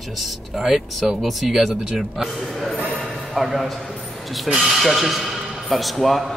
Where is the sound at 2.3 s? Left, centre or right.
Centre.